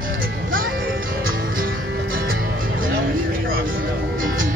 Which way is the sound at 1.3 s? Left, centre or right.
Right.